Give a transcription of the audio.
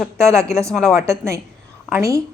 लागेल असं मला वाटत नाही. आणि.